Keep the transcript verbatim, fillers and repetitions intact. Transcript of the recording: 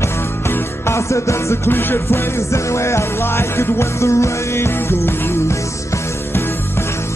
I said that's a cliche phrase anyway, I like it when the rain goes.